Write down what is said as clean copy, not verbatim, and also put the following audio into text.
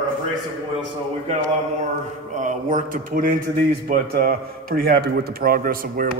Abrasive oil, so we've got a lot more work to put into these, but pretty happy with the progress of where